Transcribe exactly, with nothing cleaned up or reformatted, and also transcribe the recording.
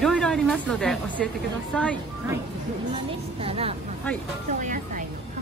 いろいろありますので教えてください。はい、今でしたら、はい、京野菜の。